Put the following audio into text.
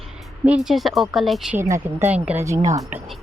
మీరు చేసే ఒక లైక్, షేర్ నాకు ఎంతో ఎంకరేజింగ్గా ఉంటుంది.